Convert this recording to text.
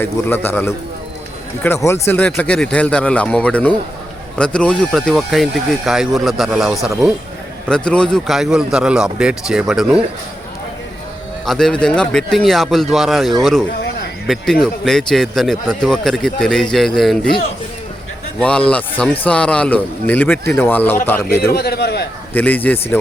కాయగూరల ధరలు ఇక్కడ హోల్సేల్ రేట్లకే రిటైల్ ధరలు అమ్మబడును. ప్రతిరోజు ప్రతి ఒక్క ఇంటికి కాయగూరల ధరలు అవసరము. ప్రతిరోజు కాయగూరల ధరలు అప్డేట్ చేయబడును. అదేవిధంగా బెట్టింగ్ యాప్ల ద్వారా ఎవరు బెట్టింగ్ ప్లే చేయొద్దని ప్రతి ఒక్కరికి తెలియజేయండి. వాళ్ళ సంసారాలు నిలబెట్టిన వాళ్ళు అవుతారు మీరు తెలియజేసిన.